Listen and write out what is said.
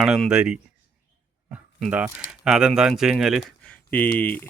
എന്തരി അതെന്താണെന്ന് വെച്ച് കഴിഞ്ഞാൽ ഈ